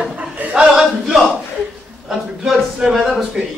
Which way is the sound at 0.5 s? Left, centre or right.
Centre.